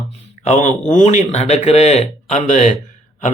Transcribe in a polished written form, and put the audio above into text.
அவங்க ஊனி நடக்கிற அந்த